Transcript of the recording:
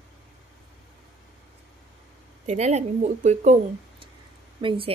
Thì đây là cái mũi cuối cùng. Mình sẽ